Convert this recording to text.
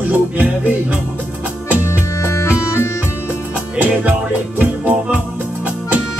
Toujours bienveillant. Et dans les pires moments.